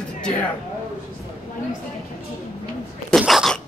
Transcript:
Down. Why do you think I kept taking rings?